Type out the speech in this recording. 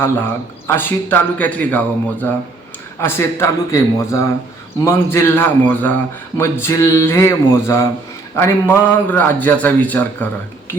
लाख अशी तालुक्यातली गावं मोजा, असे तालुके मोजा, मग जिल्हा मोजा, मग जिल्हे मोजा आणि मग राज्याचा विचार करा की.